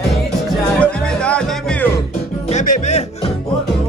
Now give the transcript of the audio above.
Exclusividade, hein, Bill? Quer beber?